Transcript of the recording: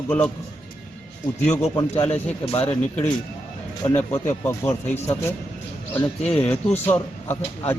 અલગ ઉદ્યોગો પણ ચાલે છે કે બહાર નીકળી અને પોતે પગભર થઈ શકે અને તે હેતુસર આ.